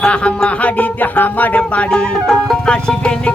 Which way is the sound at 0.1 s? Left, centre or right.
Left.